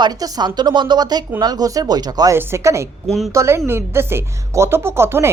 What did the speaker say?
বাড়িতে শান্তনু বন্দ্যোপাধ্যায় কুণাল ঘোষের বৈঠক হয়। সেখানে কুন্তলের নির্দেশে কথোপকথনে